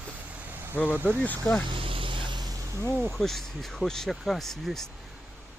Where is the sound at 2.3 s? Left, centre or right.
Right.